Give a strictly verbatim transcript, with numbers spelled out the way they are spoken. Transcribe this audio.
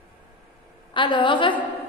Alors.